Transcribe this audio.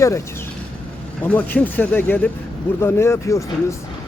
Gerekir. Ama kimse de gelip burada ne yapıyorsunuz?